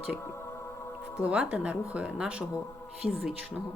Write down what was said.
Впливати на рухи нашого фізичного.